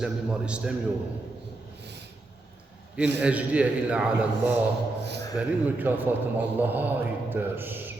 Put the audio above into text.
Bir mal istemiyorum. İn ecriye illa alallah. Benim mükafatım Allah'a aittir.